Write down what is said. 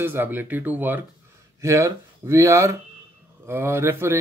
Ability to work. Here we are referring.